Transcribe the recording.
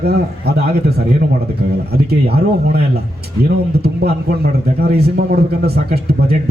ಅದಾಗುತ್ತೆ sir, ಏನೂ ಮಾಡೋದಕ್ಕಾಗಲ್ಲ. ಅದಕ್ಕೆ ಯಾರೂ ಹೊಣೆ ಇಲ್ಲ. ಏನೋ ಒಂದು ತುಂಬ ಅನ್ಕೊಂಡು ಮಾಡಿರುತ್ತೆ. ಯಾಕಂದ್ರೆ ಈ ಸಿನಿಮಾ ಮಾಡ್ಬೇಕಂದ್ರೆ ಸಾಕಷ್ಟು ಬಜೆಟ್.